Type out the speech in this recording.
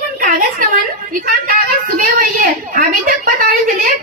कागज कवन? इखान कागज सुबह वही है, अभी तक पता नहीं चले।